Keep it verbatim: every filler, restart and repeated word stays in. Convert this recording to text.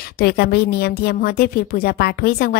तो एक भी नियम धियम होते फिर पूजा पाठ होई संगवारी।